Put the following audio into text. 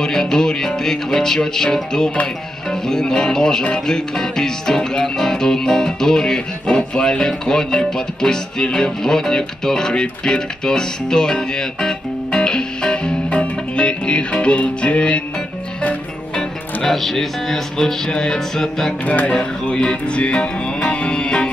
Дури, тыквы, чё думай. Вынул ножик, тыкал пиздюгана, дунул дури. Упали кони, подпустили вони, кто хрипит, кто стонет. Не их был день. На жизни случается такая хуетень.